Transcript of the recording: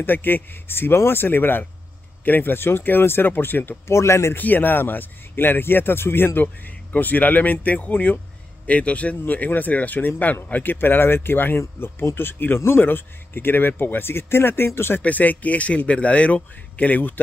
Que si vamos a celebrar que la inflación quedó en 0% por la energía nada más, y la energía está subiendo considerablemente en junio, entonces no es una celebración en vano. Hay que esperar a ver que bajen los puntos y los números que quiere ver Powell. Así que estén atentos a PCE, que es el verdadero que le gusta.